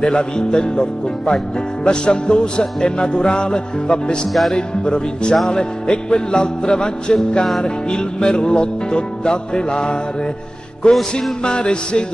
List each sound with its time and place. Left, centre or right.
0.0 s music: left